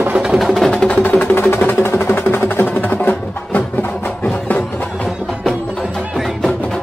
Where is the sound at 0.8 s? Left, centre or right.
Left.